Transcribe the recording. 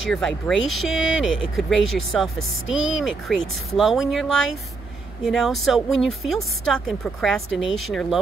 Your vibration, it could raise your self-esteem, it creates flow in your life, you know. So when you feel stuck in procrastination or low